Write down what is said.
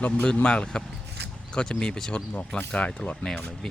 ร่มรื่นมากเลยครับ ก็จะมีประชาชนออกกำลังกายตลอดแนวเลยวิ่ง